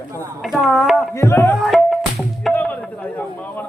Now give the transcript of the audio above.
அதான். இளவரசர் ஐயா மாவன.